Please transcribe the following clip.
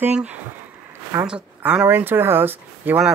On our way into the house, you wanna.